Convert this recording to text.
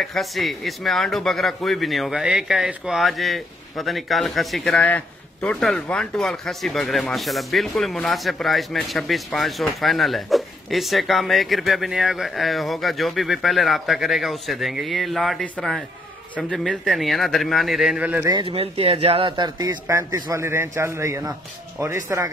खसी, इसमें आंडू बकरा कोई भी नहीं होगा। एक है, इसको आज पता नहीं कल खसी कराया है। Total 1 to all खसी बकरे माशाल्लाह, बिल्कुल मुनासिब प्राइस में 26,500 फाइनल है। इससे कम 1 रुपया भी नहीं आएगा होगा। जो भी पहले राब्ता करेगा उससे देंगे। ये लाट इस तरह है, समझे, मिलते नहीं है ना दरमियानी रेंज वाले। रेंज मिलती है ज़्यादातर 30-35 वाली रेंज चल रही है ना, और इस तरह।